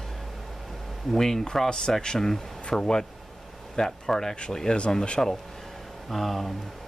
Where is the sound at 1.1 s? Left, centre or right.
Centre.